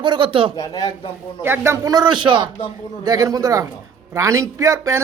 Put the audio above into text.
পরে কত? জানে একদম 1500। একদম 1500। একদম 1500। দেখেন বন্ধুরা, রানিং পেয়ার।